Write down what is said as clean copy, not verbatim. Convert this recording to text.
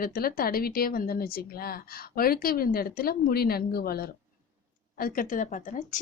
இடத்துல தடவிட்டே வந்தோன்னு வச்சுங்களேன், வழுக்கை விழுந்த இடத்துல முடி நன்கு வளரும். அதுக்கடுத்ததாக பார்த்தோன்னா.